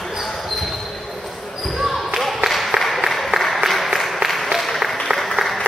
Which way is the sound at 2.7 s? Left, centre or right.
Centre.